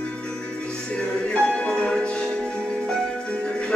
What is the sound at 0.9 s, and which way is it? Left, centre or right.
Music, centre.